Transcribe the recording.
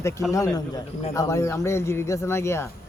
কিনা যায়। আবার আমরা এলজিডির কাছে না গিয়া।